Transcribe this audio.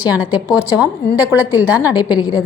தெப்போற்சவம் இந்த குளத்தில்தான் நடைபெறுகிறது.